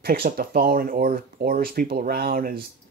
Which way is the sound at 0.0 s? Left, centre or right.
Right.